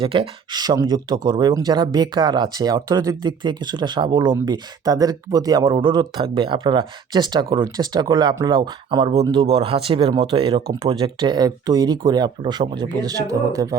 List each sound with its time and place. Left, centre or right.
0.0 s speech: right